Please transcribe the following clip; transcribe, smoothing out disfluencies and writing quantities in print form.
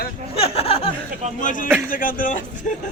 Maçını kimse kandıramaz.